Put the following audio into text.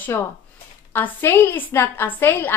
A sale is not a sale.